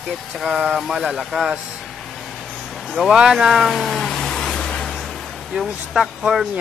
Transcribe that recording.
Tsaka malalakas. Gawa ng yung stock horn niya.